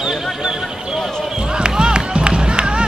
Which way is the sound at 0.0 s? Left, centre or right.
Centre.